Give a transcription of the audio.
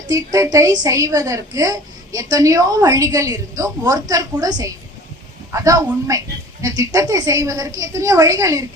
திட்டத்தை செய்வதற்கு எத்தனையோ வழிகள் இருந்தும் ஒருத்தர் கூட செய்யும். அதான் உண்மை. இந்த திட்டத்தை செய்வதற்கு எத்தனையோ வழிகள் இருக்கு.